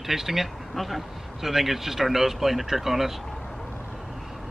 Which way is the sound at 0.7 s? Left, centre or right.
Centre.